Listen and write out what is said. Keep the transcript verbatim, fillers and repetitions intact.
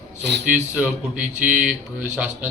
चौतीस कोटीची शासनाची.